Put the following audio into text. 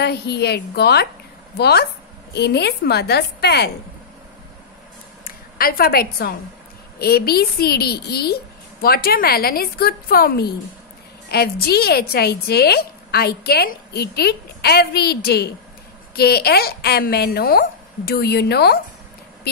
He had got was in his mother's pail. Alphabet song. A B C D E, watermelon is good for me. F G H I J, I can eat it every day. K L M N O, do you know?